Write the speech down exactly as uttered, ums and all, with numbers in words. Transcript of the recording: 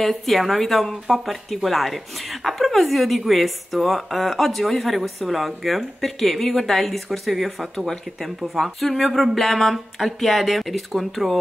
Eh, sì, è una vita un po' particolare. A proposito di questo, eh, oggi voglio fare questo vlog perché vi ricordate il discorso che vi ho fatto qualche tempo fa sul mio problema al piede, riscontro.